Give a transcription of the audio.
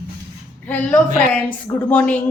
Hello friends, good morning.